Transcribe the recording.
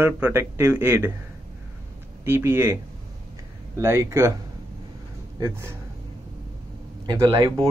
Protective aid, TPA, like it's if the lifeboat.